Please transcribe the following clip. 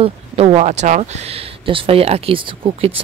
The water just for your ackees to cook it.